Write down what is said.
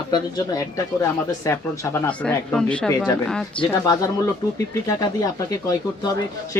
আপনাদের জন্য একটা করে আমাদের স্যাফরন সাবান আপনারা একদম গিফট পেয়ে যাবেন, যেটা বাজার মূল্য 250 টাকা দিয়ে আপনাকে ক্রয় করতে হবে।